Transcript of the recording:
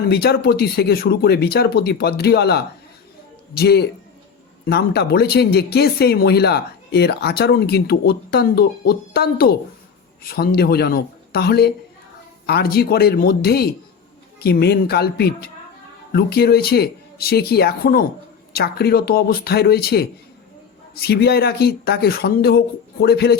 বিচারপতি থেকে শুরু করে বিচারপতি পারদিওয়ালা যে নামটা বলেছেন যে কে সেই মহিলা, এর আচরণ কিন্তু অত্যন্ত অত্যন্ত সন্দেহজনক। তাহলে আরজি করের মধ্যেই কি মেন কালপিট লুকিয়ে রয়েছে? সে কি এখনও চাকরিরত অবস্থায় রয়েছে? সিবিআইরা কি তাকে সন্দেহ করে ফেলেছে?